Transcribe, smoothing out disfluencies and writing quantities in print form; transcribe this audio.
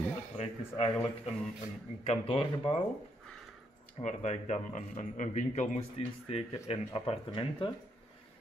Het project is eigenlijk een kantoorgebouw waar dat ik dan een winkel moest insteken en appartementen.